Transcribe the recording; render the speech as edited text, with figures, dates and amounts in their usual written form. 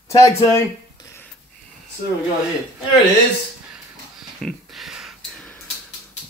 Tag team. See what we got here. There it is.